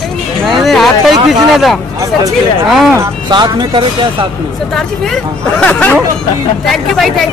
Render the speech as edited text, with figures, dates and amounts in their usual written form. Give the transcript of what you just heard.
नहीं नहीं, आपका ही खींचना था। सच्ची? हाँ। साथ में करे क्या साथ में? सरदार जी फिर? Thank you भाई, thank.